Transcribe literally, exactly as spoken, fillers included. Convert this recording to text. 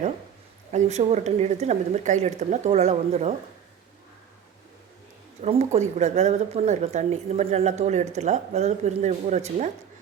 அஞ்சு நிமிஷம் ஊறட்டுன்னு எடுத்து நம்ம இது மாதிரி கையில் எடுத்தோம்னா தோலெல்லாம் வந்துடும். ரொம்ப கொதிக்கக்கூடாது, வெத வெதப்புன்னு இருக்கும் தண்ணி. இந்த மாதிரி நல்லா தோல் எடுத்துடலாம். வெத வெதப்பு இருந்து ஊற வச்சோம்னா.